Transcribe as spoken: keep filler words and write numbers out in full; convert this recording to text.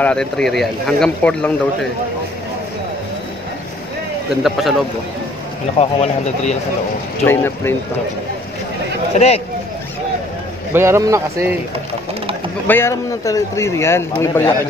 Natin three real. Hanggang four lang daw siya eh. Ganda pa sa loob oh. Nakuha ko one hundred real sa loob. Plain na plain to. Sadek! Bayaran mo na kasi. Bayaran mo ng three real. May barya ka.